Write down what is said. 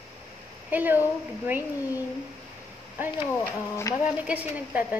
Hello, good morning. Marami kasi nagtatanong.